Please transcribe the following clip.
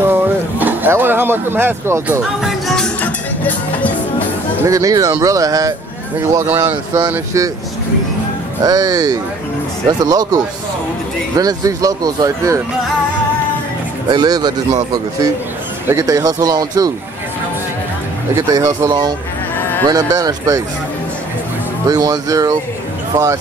On it. I wonder how much them hats cost though. Nigga need an umbrella hat. Nigga walking around in the sun and shit. Hey, that's the locals. Venice Beach locals right there. They live at this motherfucker, see? They get their hustle on too. They get their hustle on. Rent a banner space. 310-5.